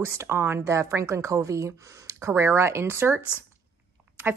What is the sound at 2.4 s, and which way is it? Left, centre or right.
Speech, right.